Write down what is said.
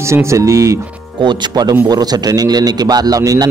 सिंह से ली। कोच पदुम बोरो से ट्रेनिंग लेने के बाद लवलीना।